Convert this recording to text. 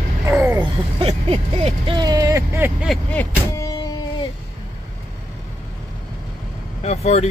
Oh! How far do